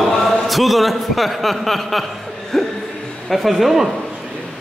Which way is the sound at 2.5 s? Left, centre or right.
Centre.